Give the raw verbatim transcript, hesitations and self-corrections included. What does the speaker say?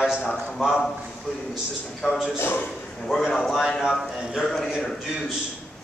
Now come up, including the assistant coaches, and we're gonna line up and they're gonna introduce.